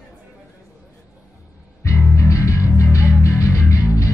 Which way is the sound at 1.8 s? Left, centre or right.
Left.